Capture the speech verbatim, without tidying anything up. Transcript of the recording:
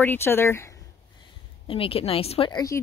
Each other and make it nice. What are you